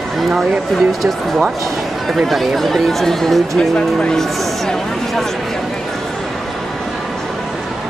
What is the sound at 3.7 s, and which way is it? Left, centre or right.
Speech, left.